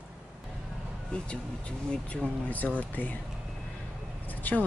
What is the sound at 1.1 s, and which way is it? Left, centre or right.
Speech, centre.